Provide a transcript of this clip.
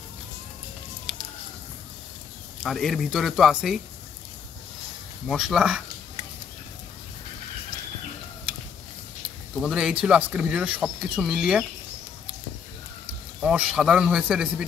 আর এর ভিতরে তো আছেই মশলা। তো বন্ধুরা, এই ছিল আজকের ভিডিওটা, সব কিছু মিলিয়ে অসাধারণ হয়েছে রেসিপি।